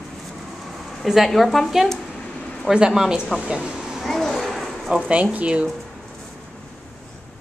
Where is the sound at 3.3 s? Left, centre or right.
Centre.